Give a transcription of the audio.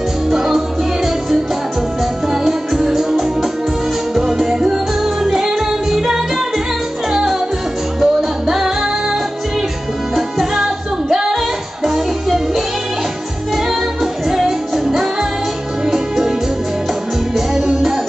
本気ですかとささやく。ごめんね、涙が出ちゃう。ドラマチックな黄昏、抱いてみてもじゃない。きっと夢を見れるな。